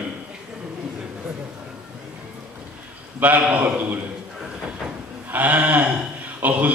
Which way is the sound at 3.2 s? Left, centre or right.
Right.